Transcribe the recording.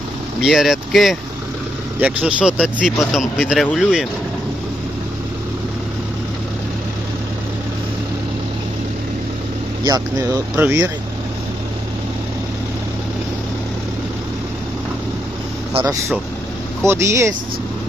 Б'є рядки. Якщо що, то ці потім підрегулюємо. Як не провірить? Хорошо. Ход есть.